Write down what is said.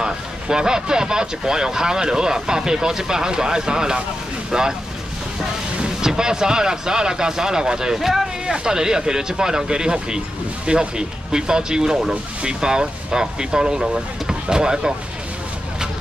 外口大包一盘用烘的就好啊，180块，这包烘出来爱36，来，一包36，36加36偌济？等下你若摕著这包人家你福气，你福气，规包酒拢有卵，规包啊，规包拢卵啊。来，我来讲。